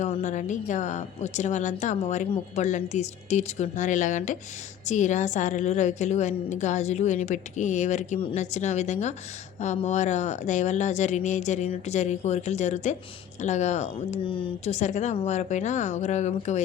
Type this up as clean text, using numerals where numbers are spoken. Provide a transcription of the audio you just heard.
ఉన్నారండి. ఇంకా వచ్చిన వాళ్ళంతా అమ్మవారికి మొక్కుబడులను తీర్చుకుంటున్నారు. ఎలాగంటే చీర, సారెలు, రవికెలు, అన్ని గాజులు అన్ని పెట్టి ఎవరికి నచ్చిన విధంగా అమ్మవారి దయ వల్ల జరిగినట్టు జరిగి కోరికలు జరిగితే అలాగా చూసారు కదా, అమ్మవారి పైన ఒక.